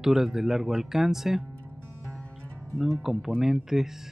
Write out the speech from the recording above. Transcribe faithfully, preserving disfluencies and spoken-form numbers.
De largo alcance, ¿no? Componentes.